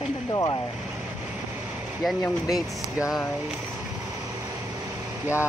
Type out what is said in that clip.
Open the door. Yan yung dates, guys. Yeah.